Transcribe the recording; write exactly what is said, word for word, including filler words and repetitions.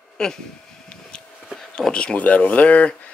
So I'll just move that over there.